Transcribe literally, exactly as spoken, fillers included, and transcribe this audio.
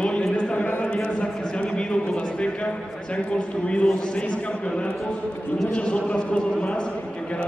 Hoy, en esta gran alianza que se ha vivido con Azteca, se han construido seis campeonatos y muchas otras cosas más que quedarán.